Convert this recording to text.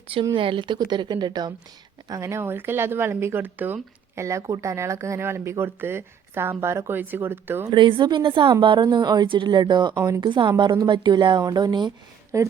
ചും നിലത്ത് കുത്തിരിക്കുന്നുണ്ട് കേട്ടോ. അങ്ങനെ ഓൽക്കെല്ലാതും വിളമ്പി കൊടുത്തു. എല്ലാ കൂട്ടാനുകളൊക്കെ ഇങ്ങനെ വിളമ്പി കൊടുത്ത് സാമ്പാറൊക്കെ ഒഴിച്ച് കൊടുത്തു. റിസു പിന്നെ സാമ്പാറൊന്നും ഒഴിച്ചിട്ടില്ല കേട്ടോ. ഓനിക്ക് സാമ്പാറൊന്നും പറ്റൂല. അതുകൊണ്ട് ഓന്.